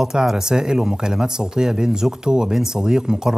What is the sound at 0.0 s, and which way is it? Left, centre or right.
A man's voice, centre.